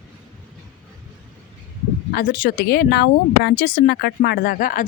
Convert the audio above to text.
ಅದ್ರ ಜೊತೆಗೆ ನಾವು ಬ್ರಾಂಚಸನ್ನು ಕಟ್ ಮಾಡಿದಾಗ.